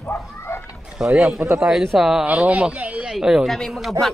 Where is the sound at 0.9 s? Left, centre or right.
Centre.